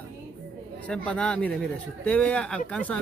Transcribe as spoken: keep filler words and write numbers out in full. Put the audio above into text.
Esa empanada, mire, mire, si usted ve, alcanza a